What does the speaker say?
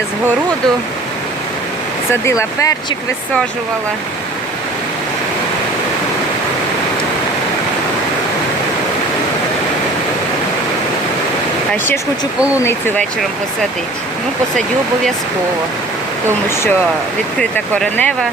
З городу садила перчик, висаджувала. А ще ж хочу полуницю вечором посадити. Ну, посадю обов'язково, тому що відкрита коренева.